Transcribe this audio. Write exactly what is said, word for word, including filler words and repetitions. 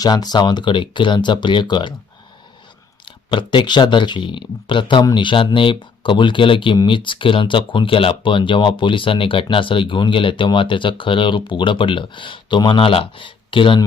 निशांत सावंतकडे किरणचा प्रियकर. प्रत्यक्षदर्शी. प्रथम निशांतने कबूल केलं की मीच किरणचा खून केला. पण जेव्हा पोलिसांनी घटनास्थळी घेऊन गेले तेव्हा त्याचं खरं रूप उघडं पडलं. तो म्हणाला, किरण.